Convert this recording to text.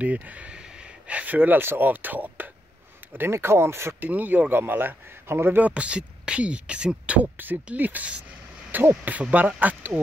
Følelse av tap. Og denne karen, 49 år gammel, han hadde vært på sitt peak, sin topp, sitt livs topp for bare ett år.